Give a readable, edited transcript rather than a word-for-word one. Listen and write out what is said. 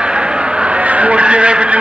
Góor jëmee ko ci.